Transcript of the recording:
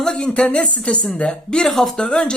İnternet sitesinde bir hafta önce.